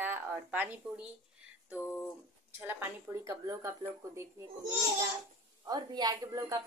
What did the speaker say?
और पानी पूरी। तो छोला पानी पूरी का ब्लॉग आप लोग को देखने को मिलेगा और भी आगे ब्लॉग आप।